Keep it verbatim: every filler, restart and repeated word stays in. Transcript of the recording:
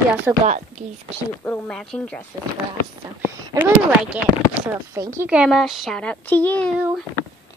She also got these cute little matching dresses for us. So I really like it. So thank you, Grandma. Shout out to you.